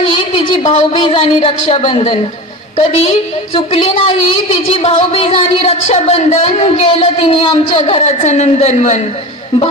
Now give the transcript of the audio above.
तिची भाऊबीज आणि रक्षाबंधन, कधी चुकली नाही तिची भाऊबीज आणि रक्षाबंधन. केलं तिने आमच्या घराचं नंदनवन.